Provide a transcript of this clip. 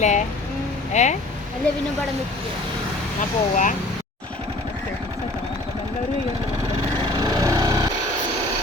അല്ലേ? ഏ? അല്ല, പിന്നെ ഇവിടെ നിൽക്കുക. എന്നാ പോവാ. നല്ലൊരു കയ്യുണ്ട്.